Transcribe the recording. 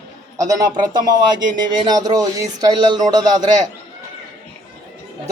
ಅದನ್ನು ಪ್ರಥಮವಾಗಿ ನೀವೇನಾದರೂ ಈ ಸ್ಟೈಲಲ್ಲಿ ನೋಡೋದಾದರೆ.